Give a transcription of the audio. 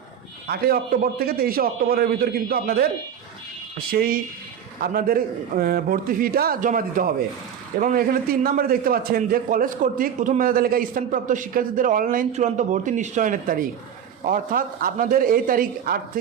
8ই October থেকে 23শে অক্টোবরের ভিতর কিন্তু আপনাদের ভর্তি ফিটা জমা দিতে হবে। এবং এখানে 3 নম্বরে দেখতে পাচ্ছেন যে কলেজ কর্তৃক প্রথম মেধা তালিকায় স্থানপ্রাপ্ত শিক্ষার্থীদের অনলাইন চূড়ান্ত ভর্তি নিশ্চয়নের তারিখ, অর্থাৎ আপনাদের এই তারিখ 8 থেকে।